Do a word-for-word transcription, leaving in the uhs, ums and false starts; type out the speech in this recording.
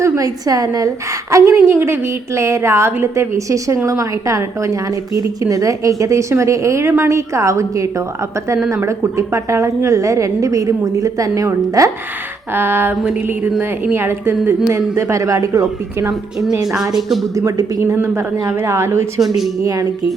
My channel. അങ്ങനെ ഞങ്ങളുടെ വീട്ടിലെ രാവിലത്തെ വിശേഷങ്ങളുമായിട്ടാണ് കേട്ടോ ഞാൻ എത്തിയിരിക്കുന്നത്. ഏകദേശം ഒരു ഏഴ് മണിയൊക്കെ ആവും കേട്ടോ. അപ്പം തന്നെ നമ്മുടെ കുട്ടിപ്പട്ടാളങ്ങളിൽ രണ്ടുപേരും മുന്നിൽ തന്നെ ഉണ്ട്. മുന്നിലിരുന്ന് ഇനി അടുത്ത് ഇന്ന് എന്ത് പരിപാടികൾ ഒപ്പിക്കണം, എന്ന് ആരെയൊക്കെ ബുദ്ധിമുട്ടിപ്പിക്കണമെന്നും പറഞ്ഞ് അവർ ആലോചിച്ചുകൊണ്ടിരിക്കുകയാണ്.